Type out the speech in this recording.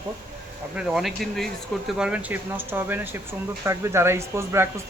আপনার অনেক দিন ইউজ করতে পারবেন, শেপ নষ্ট হবে না, শেপ সুন্দর থাকবে। যারা স্পোর্টস ব্রা।